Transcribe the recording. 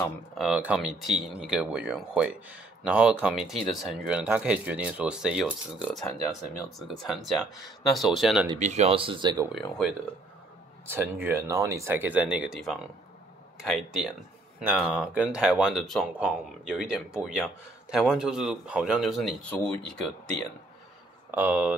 committee，一个委员会，然后 committee 的成员他可以决定说谁有资格参加，谁没有资格参加。那首先呢，你必须要是这个委员会的成员，然后你才可以在那个地方开店。那跟台湾的状况有一点不一样，台湾就是好像就是你租一个店。